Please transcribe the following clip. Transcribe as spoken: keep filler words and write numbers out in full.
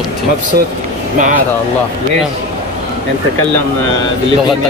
مبسوط معك. ما شاء الله. ليش؟ انت تكلم آه، لغة. بالليبيني.